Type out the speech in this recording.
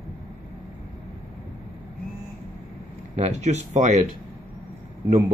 Now it's just fired number